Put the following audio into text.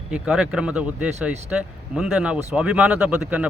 ಈ ಕಾರ್ಯಕ್ರಮದ ಉದ್ದೇಶ ಇಷ್ಟೇ. ಮುಂದೆ ನಾವು ಸ್ವಾಭಿಮಾನದ ಬದುಕನ್ನು.